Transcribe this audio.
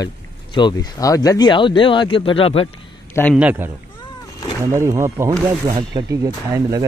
24। आओ जल्दी आओ, दे आके फटाफट, टाइम ना करो। हमारी वहाँ पहुँच जाओ तो हथकटी के खाए में लगा।